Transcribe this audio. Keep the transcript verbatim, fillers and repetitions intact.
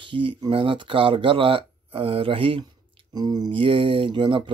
की मेहनत कारगर रही। ये जो है ना।